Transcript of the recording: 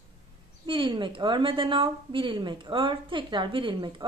Bir ilmek örmeden al, bir ilmek ör, tekrar bir ilmek.